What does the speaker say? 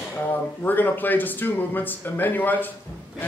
We're going to play just two movements, a minuet.